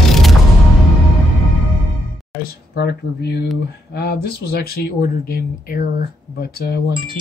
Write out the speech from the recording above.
Guys, product review. This was actually ordered in error, but I wanted to keep